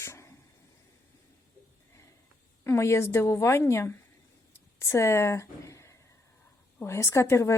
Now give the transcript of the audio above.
Моє здивування — це СК Первая.